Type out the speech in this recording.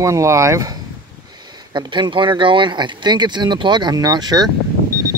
One live. Got the pinpointer going. I think it's in the plug. I'm not sure.